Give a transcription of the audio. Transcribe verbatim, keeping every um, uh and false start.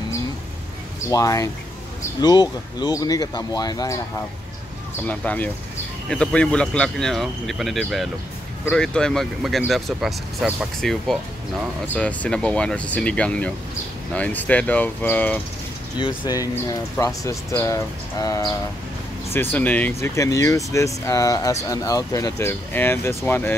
ไวน์ลูกลูกนี่ก็ตำไวน์ได้นะครับกำลังตามอยู่ Ito po yung bulaklak niya, oh, hindi pa na-develop. Pero ito ay mag maganda sa pas sa paksiw po, no? O sa sinabawan or sa sinigang nyo. No, instead of uh, using uh, processed uh, uh, seasonings, you can use this uh, as an alternative. And this one is